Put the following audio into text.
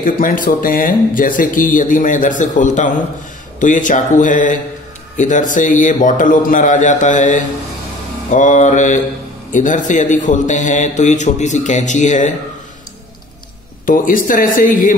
Equipments होते हैं, जैसे कि यदि मैं इधर से खोलता हूं तो ये चाकू है, इधर से ये बॉटल ओपनर आ जाता है, और इधर से यदि खोलते हैं तो ये छोटी सी कैंची है। तो इस तरह से ये।